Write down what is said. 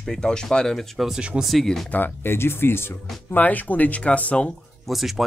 Respeitar os parâmetros para vocês conseguirem, tá? É difícil, mas com dedicação vocês podem.